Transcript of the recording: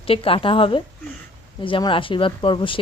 কাটা হবে। এই যে আমার আশীর্বাদ পর্ব।